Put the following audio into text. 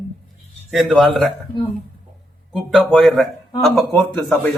சேர்ந்து வாழ்ற, கூப்பிட்டா போயிடுற. அப்ப கோர்ட்டு சபை.